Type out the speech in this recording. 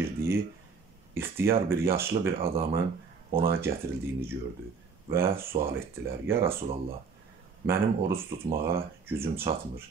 Girdiyi ixtiyar bir yaşlı bir adamın ona gətirildiyini gördü və sual etdilər: "Ya Rasulallah, mənim oruc tutmağa gücüm çatmır.